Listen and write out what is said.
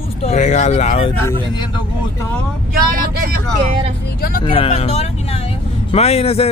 Regalado, tío. Pidiendo gusto. Yo lo que Dios quiera, sí. Yo no quiero Pandora ni nada de eso. Imagínese.